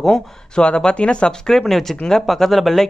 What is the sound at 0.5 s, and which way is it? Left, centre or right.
Speech, left.